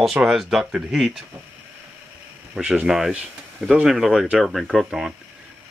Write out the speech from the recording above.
Also has ducted heat, which is nice. It doesn't even look like it's ever been cooked on.